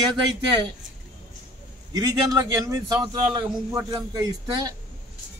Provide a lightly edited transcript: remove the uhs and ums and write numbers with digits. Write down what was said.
ఏదైతే గిరిజనులకు 8 సంవత్సరాల ముంగట కనుక ఇస్తే.